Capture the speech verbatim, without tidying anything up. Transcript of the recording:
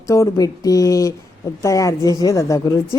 తోడు పెట్టి తయారు చేసేది అదొక రుచి.